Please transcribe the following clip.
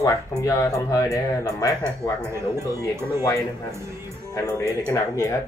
Quạt thông hơi để làm mát ha. Quạt này thì đủ độ nhiệt nó mới quay anh em ha. Hàng nội địa thì cái nào cũng vậy hết.